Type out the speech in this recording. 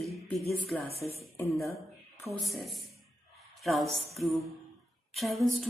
Piggy's glasses in the process. Ralph's group travels to